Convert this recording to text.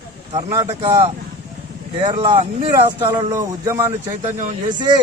కర్ణాటక, కేరళ అన్ని రాష్ట్రాలలో ఉద్యమాన్ని చైతన్యం చేసి.